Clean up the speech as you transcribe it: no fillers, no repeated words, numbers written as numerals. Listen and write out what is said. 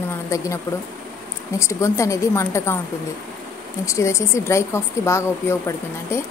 మనం దగ్గినప్పుడు. నెక్స్ట్ గొంతు అనేది మంటగా ఉంటుంది. నెక్స్ట్ ఇది వచ్చేసి డ్రై కాఫ్కి బాగా ఉపయోగపడుతుంది. అంటే.